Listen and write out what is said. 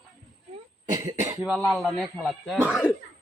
কিবা লালটা নিয়ে খেলাচ্ছে।